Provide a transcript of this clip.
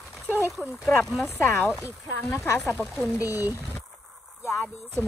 ช่วยให้คุณกลับมาสาวอีกครั้งนะคะสรรพคุณดี ยาดีสมุน